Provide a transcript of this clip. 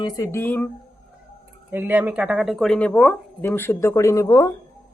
নিয়েছি ডিম, এগুলি আমি কাটাকাটি করে নেব, ডিম সিদ্ধ করে নেব।